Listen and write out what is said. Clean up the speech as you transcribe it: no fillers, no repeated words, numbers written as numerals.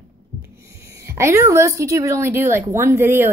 I know most YouTubers only do like one video